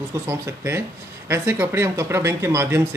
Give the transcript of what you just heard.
उसको सौंप सकते हैं। ऐसे कपड़े हम कपड़ा बैंक के माध्यम से।